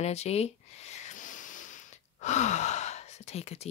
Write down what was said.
Energy. So take a deep